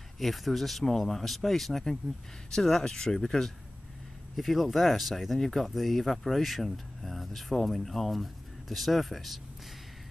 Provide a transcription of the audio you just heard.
if there was a small amount of space. And I can consider that as true because if you look there, say, then you've got the evaporation that's forming on the surface.